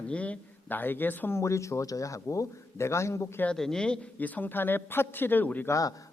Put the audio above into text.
나에게 선물이 주어져야 하고 내가 행복해야 되니 이 성탄의 파티를 우리가